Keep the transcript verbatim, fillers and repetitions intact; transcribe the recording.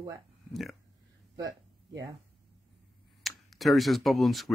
Wet. Yeah. But yeah. Terry says bubble and squeak.